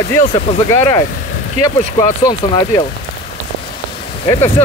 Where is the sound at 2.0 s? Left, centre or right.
Centre.